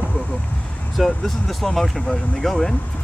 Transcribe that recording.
Cool, cool. So this is the slow motion version. They go in.